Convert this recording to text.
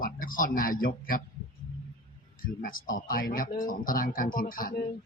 หวัดนครนายกครับ คือแมตช์ต่อไปนะครับของตารางการแข่งขัน